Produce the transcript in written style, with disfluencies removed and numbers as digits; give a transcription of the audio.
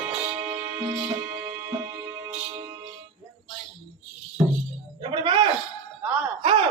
எப்படிமா?